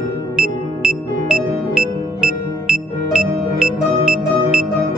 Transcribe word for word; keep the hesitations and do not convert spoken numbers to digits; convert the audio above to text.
(no speech)